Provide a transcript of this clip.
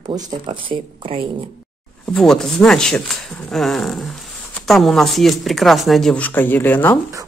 почтой по всей Украине. Вот, значит, там у нас есть прекрасная девушка Елена.